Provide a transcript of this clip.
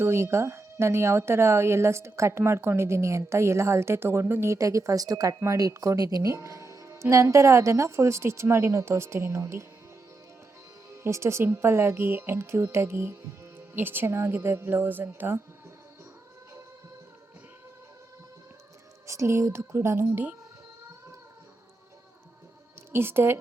ಈಗ ನಾನು ಯಾವ ಥರ ಎಲ್ಲ ಕಟ್ ಮಾಡ್ಕೊಂಡಿದ್ದೀನಿ ಅಂತ ಎಲ್ಲ ಅಳತೆ ತೊಗೊಂಡು ನೀಟಾಗಿ ಫಸ್ಟು ಕಟ್ ಮಾಡಿ ಇಟ್ಕೊಂಡಿದ್ದೀನಿ. ನಂತರ ಅದನ್ನು ಫುಲ್ ಸ್ಟಿಚ್ ಮಾಡಿನೂ ತೋರಿಸ್ತೀನಿ ನೋಡಿ. ಎಷ್ಟು ಸಿಂಪಲ್ಲಾಗಿ ಆ್ಯಂಡ್ ಕ್ಯೂಟಾಗಿ ಎಷ್ಟು ಚೆನ್ನಾಗಿದೆ ಬ್ಲೌಸ್ ಅಂತ. ಸ್ಲೀವ್ದು ಕೂಡ ನೋಡಿ. ಇಷ್ಟೇ.